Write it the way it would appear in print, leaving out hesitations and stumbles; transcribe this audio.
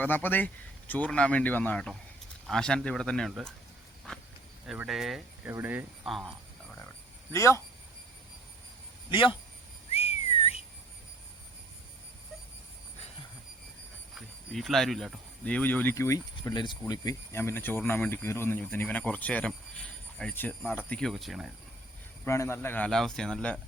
അപ്പോൾ ദേ ചോറിനാൻ വേണ്ടി വന്നതാ കേട്ടോ. ആശാനത്ത് ഇവിടെ തന്നെയുണ്ട്. എവിടെ എവിടെ? ആ, അവിടെ അവിടെ. ലിയോ ലിയോ, വീട്ടിലാരും ഇല്ല കേട്ടോ. ദേവ് ജോലിക്ക് പോയി, പിള്ളേർ സ്കൂളിൽ പോയി. ഞാൻ പിന്നെ ചോറിനാൻ വേണ്ടി കയറി വന്നു കഴിഞ്ഞപ്പോൾ ഇവനെ കുറച്ച് നേരം അഴിച്ച് നടത്തിക്കുകയൊക്കെ ചെയ്യണമായിരുന്നു. ഇപ്പോഴാണെങ്കിൽ നല്ല കാലാവസ്ഥയാണ്, നല്ല.